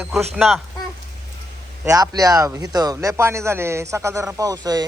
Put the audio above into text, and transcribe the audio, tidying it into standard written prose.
कृष्णा, हे आपल्या इथं लय पाणी झाले, सकाळ पाऊस आहे.